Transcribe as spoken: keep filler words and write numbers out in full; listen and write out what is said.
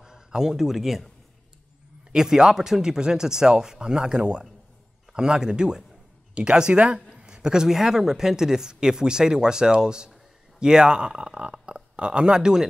I won't do it again. If the opportunity presents itself, I'm not gonna what? I'm not gonna do it. You guys see that? Because we haven't repented if, if we say to ourselves, yeah, I, I, I'm not doing it.